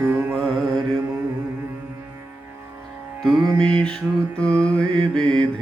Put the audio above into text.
তোমার মুখ। তুমি সুতোয় বেঁধে।